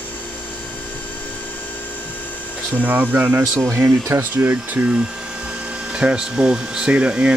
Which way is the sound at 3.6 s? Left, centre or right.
Right.